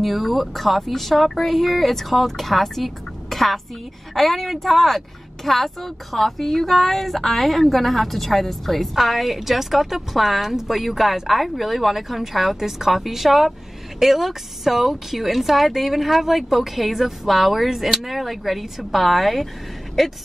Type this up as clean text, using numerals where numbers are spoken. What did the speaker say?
New coffee shop right here. It's called Cassie, I can't even talk. Castle Coffee, you guys. I am gonna have to try this place. I just got the plans, but you guys, I really want to come try out this coffee shop. It looks so cute inside. They even have like bouquets of flowers in there, like ready to buy. It's